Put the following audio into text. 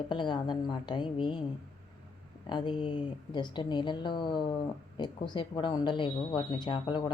చేపలు కాదనమాట ఇవి. అది జస్ట్ నీళ్ళల్లో ఎక్కువసేపు కూడా ఉండలేవు. వాటిని చేపలు కూడా.